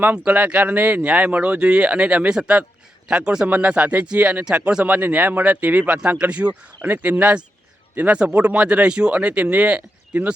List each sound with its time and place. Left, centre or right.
0.0 s speech: right